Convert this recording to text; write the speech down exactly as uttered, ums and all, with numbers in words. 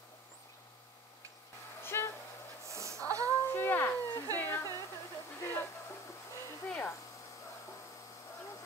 슈! 슈야, 주세요. 주세요. 주세요.